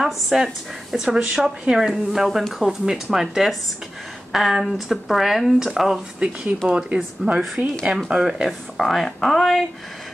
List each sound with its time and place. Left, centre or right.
0.0 s speech: centre
8.1 s speech: centre